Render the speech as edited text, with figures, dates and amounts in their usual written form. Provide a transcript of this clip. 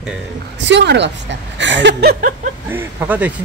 예. 수영하러 갑시다. 아이고. 바깥에.